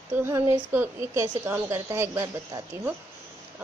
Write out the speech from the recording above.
तो हम इसको ये कैसे काम करता है एक बार बताती हूँ।